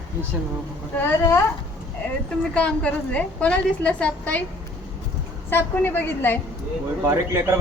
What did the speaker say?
तर तुम्ही काम करत आहे. कोणाला दिसला साप ताई? साप कोणी बघितलाय? बारीक लेकर.